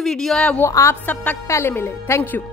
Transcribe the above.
Video है वो आप सब तक पहले मिले। Thank you.